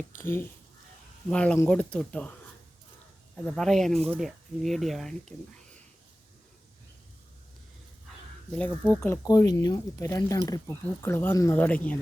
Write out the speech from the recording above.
വളം കൊടുത്തു കേട്ടോ. അത് പറയാനും കൂടിയാണ് ഈ വീഡിയോ കാണിക്കുന്നത്. ഇതിലൊക്കെ പൂക്കൾ കൊഴിഞ്ഞു. ഇപ്പോൾ രണ്ടാം ട്രിപ്പ് പൂക്കൾ വന്നു തുടങ്ങിയത്.